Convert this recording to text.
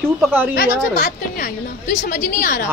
क्यों पका रही है? मैं तुमसे बात करने आई हूँ ना, तुझे समझ नहीं आ रहा।